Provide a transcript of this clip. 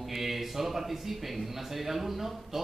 Aunque solo participen una serie de alumnos,